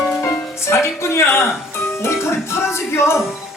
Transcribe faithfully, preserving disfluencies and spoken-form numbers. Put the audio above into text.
사기꾼이야. 머리카락이 파란색이야.